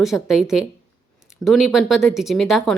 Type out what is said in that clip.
शकता इथे दोन्ही पण पद्धतीचे मी दाखवणार.